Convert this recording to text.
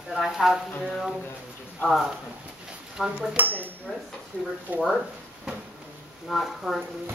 That I have no conflict of interest to report. Not currently.